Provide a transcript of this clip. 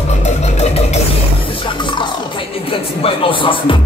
Keine Grenzen beim Ausrasten.